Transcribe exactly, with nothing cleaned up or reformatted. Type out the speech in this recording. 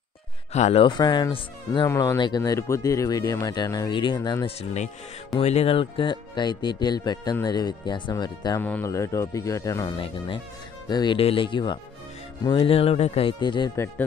Hello friends, ഇന്ന് നമ്മൾ വന്നേക്കുന്ന ഒരു പുതിയൊരു വീഡിയോ ആയിട്ടാണ്. വീഡിയോ എന്താണെന്ന് വെച്ചിട്ടുണ്ടെങ്കിൽ മുയലുകൾക്ക് കൈത്തീറ്റയിൽ പെട്ടെന്നൊരു വ്യത്യാസം വരുത്താമോ എന്നുള്ളൊരു ടോപ്പിക്കുമായിട്ടാണ് വന്നേക്കുന്നത്. അപ്പോൾ വീഡിയോയിലേക്ക് പോകാം. മുയലുകളുടെ കൈത്തീറ്റയിൽ പെട്ടെന്ന്